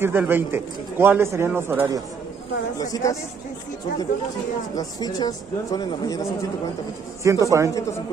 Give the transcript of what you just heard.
Del 20, ¿cuáles serían los horarios? Las citas son las fichas son en la mañana, son 140 fichas. 140. 150.